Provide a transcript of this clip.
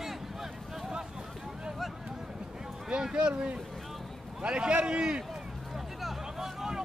Bien, Herbie. Dale, Herbie.